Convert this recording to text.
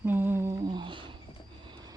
นี่